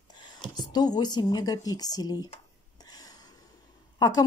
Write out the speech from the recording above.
108 мегапикселей.